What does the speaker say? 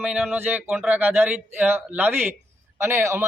મહિનાનો જે કોન્ટ્રાક્ટ આધારિત લાવી અને અમારા.